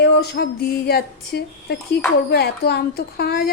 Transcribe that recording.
ও সব দিয়ে যাচ্ছে। তা কী করবো, এত আম তো খাওয়া।